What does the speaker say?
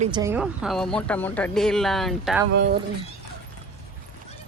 જાય હો, આવા મોટા મોટા ડેલા ને ટાવર.